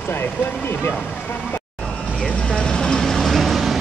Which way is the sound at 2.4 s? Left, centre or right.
Centre.